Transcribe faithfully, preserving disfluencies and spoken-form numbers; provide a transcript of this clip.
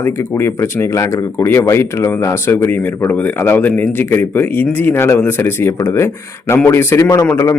பாதிக்கக்கூடிய பிரச்சனைகளாக இருக்கக்கூடிய வயிற்றில் வந்து அசௌகரியம் ஏற்படுவது, அதாவது நெஞ்சு கரிப்பு இஞ்சியினால் வந்து சரி செய்யப்படுது. நம்முடைய செரிமான மண்டலம்.